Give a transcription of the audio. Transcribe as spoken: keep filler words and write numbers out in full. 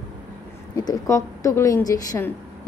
এই তো কতগুলো ইঞ্জেকশন।